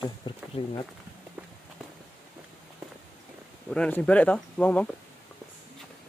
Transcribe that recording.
Sudah berkeringat. Ora sing balik toh, wong-wong.